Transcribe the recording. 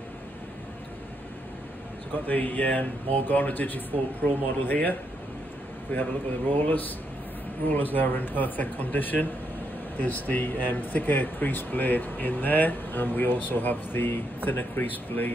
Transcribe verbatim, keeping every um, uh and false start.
So I've got the um, Morgana Digifort Pro model here. If we have a look at the rollers, rollers are in perfect condition. There's the um, thicker crease blade in there, and we also have the thinner crease blade.